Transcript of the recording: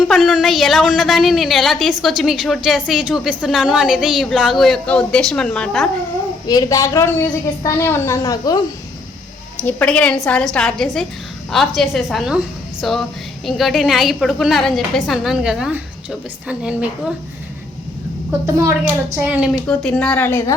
పనులు ఉన్నాయి, ఎలా ఉన్నదాన్ని నేను ఎలా తీసుకొచ్చి మీకు షూట్ చేసి చూపిస్తున్నాను అనేది ఈ వ్లాగ్ యొక్క ఉద్దేశం అనమాట. వీడి బ్యాక్గ్రౌండ్ మ్యూజిక్ ఇస్తానే ఉన్నాను నాకు. ఇప్పటికే 2 సార్లు స్టార్ట్ చేసి ఆఫ్ చేసేసాను. సో ఇంకోటి నాగి పడుకున్నారని చెప్పేసి అన్నాను కదా, చూపిస్తాను నేను మీకు. కొత్త మామిడికాయలు వచ్చాయండి మీకు, తిన్నారా లేదా?